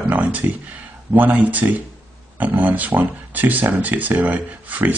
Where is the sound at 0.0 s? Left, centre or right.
Right.